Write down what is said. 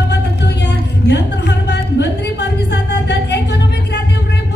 Tentunya yang terhormat Menteri Pariwisata dan Ekonomi Kreatif.